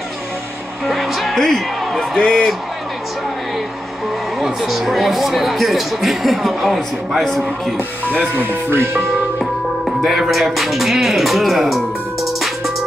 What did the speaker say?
Hey, that's dead. I want to see a bicycle kick. That's gonna be freaky. If that ever happens, I'm gonna be.